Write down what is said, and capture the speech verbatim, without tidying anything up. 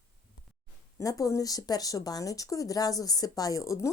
Наповнивши першу баночку, відразу всипаю одну.